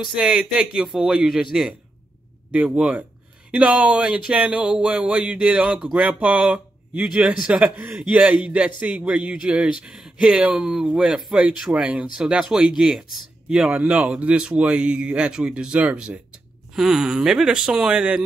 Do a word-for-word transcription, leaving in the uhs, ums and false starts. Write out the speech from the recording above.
Say thank you for what you just did. Did what? You know, on your channel, what, what you did to Uncle Grandpa. You just, uh, yeah, that scene where you just hit him with a freight train. So that's what he gets. Yeah, I know. This way he actually deserves it. Hmm, maybe there's someone that